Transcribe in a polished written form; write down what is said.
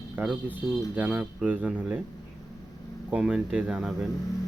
কারো কিছু জানার প্রয়োজন হলে কমেন্টে জানাবেন।